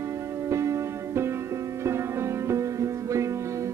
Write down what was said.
It's waiting.